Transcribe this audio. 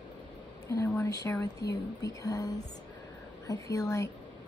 And I want to share with you because I feel like